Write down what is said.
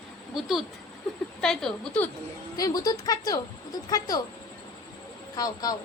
বুতুত, তাই তো বুতুত, তুমি বুতুত খাচ্ছ? বুতুত খাচ্ছ? খাও খাও।